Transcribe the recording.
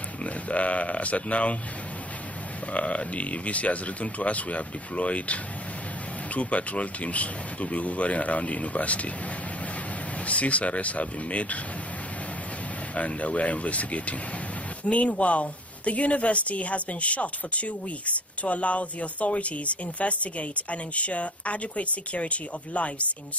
As at now, the VC has written to us. We have deployed 2 patrol teams to be hovering around the university. 6 arrests have been made, and we are investigating. Meanwhile, the university has been shut for 2 weeks to allow the authorities investigate and ensure adequate security of lives in